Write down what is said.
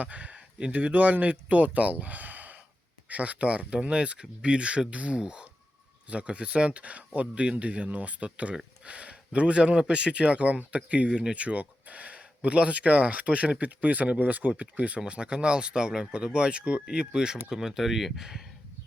Індивідуальний тотал Шахтар Донецьк більше двох за коефіцієнт 1,93. Друзі, а ну напишіть, як вам такий вірнячок. Будь ласка, хто ще не підписаний, обов'язково підписуємось на канал, ставимо вподобайку і пишемо коментарі.